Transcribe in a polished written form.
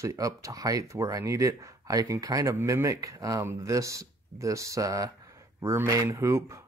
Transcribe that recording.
Up to height where I need it. I can kind of mimic this rear main hoop.